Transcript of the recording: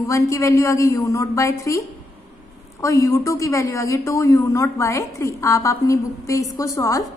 U1 की value आ गई u0 by 3 और u2 की वैल्यू आ गई 2 u0 by 3। आप अपनी बुक पे इसको सॉल्व।